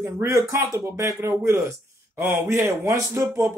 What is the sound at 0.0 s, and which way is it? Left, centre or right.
Speech, right.